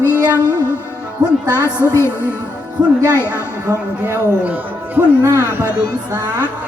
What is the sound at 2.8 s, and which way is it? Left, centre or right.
Speech, centre.